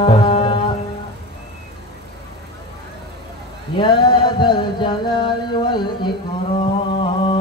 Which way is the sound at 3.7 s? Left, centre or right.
Centre.